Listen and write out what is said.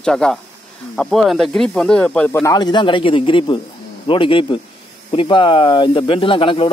சாக்கா. அப்போது அந்த கிரிப் வந்து இப்போ 4 இன்ச்சு தான் கிடைக்கிது கிரிப்பு, ரோடு கிரிப்பு. குறிப்பாக இந்த பெண்டுலாம் கணக்கில்.